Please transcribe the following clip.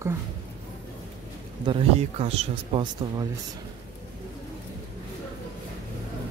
Дорогие каши пооставались.